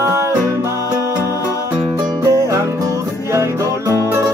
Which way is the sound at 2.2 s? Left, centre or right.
Right.